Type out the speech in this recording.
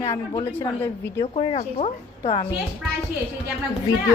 আমি বলেছিলাম যে ভিডিও করে রাখবো, তো আমি শেষ, প্রায় শেষ। এই যে আমরা ভিডিও।